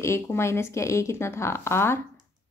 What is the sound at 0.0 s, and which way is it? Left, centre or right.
Speech, left.